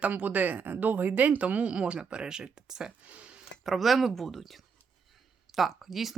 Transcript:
Там буде довгий день, тому можна пережити це. Проблеми будуть. Так, дійсно.